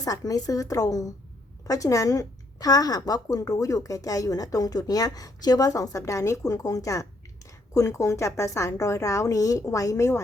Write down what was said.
สัตย์ไม่ซื่อตรง เพราะฉะนั้นถ้าหากว่าคุณรู้อยู่แก่ใจอยู่นะตรงจุดนี้เชื่อว่า2 สัปดาห์นี้คุณคงจะประสานรอยร้าวนี้ไว้ไม่ไหว